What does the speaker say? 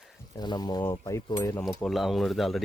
ஏன்னா நம்ம pipe wire நம்ம போடல, அவங்களோடது ஆல்ரெடி.